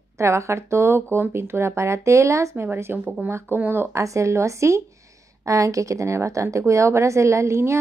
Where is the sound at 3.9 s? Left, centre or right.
Right.